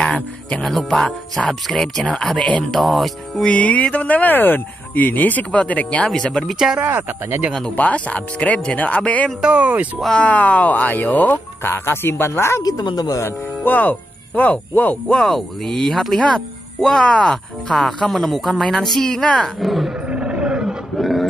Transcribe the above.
Jangan lupa subscribe channel ABM Toys. Wih teman-teman, ini si kepala T-Rexnya bisa berbicara. Katanya jangan lupa subscribe channel ABM Toys. Wow, ayo kakak simpan lagi teman-teman. Wow, wow, wow, wow, lihat, lihat. Wah, kakak menemukan mainan singa.